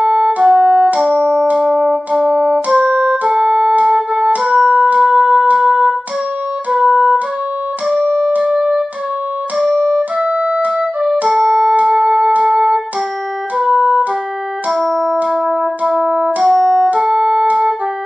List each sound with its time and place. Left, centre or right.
0.0 s music: right
1.4 s music: right
1.8 s music: right
4.6 s music: right
6.7 s music: right
7.9 s music: centre
8.4 s music: right
9.9 s music: right
11.3 s music: right
14.9 s music: centre
15.4 s music: right
17.5 s music: right